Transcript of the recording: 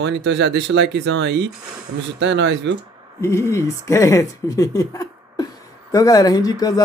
Então já deixa o likezão aí. Tamo junto, é nóis, viu? Ih, esquece. Então, galera, Handycams.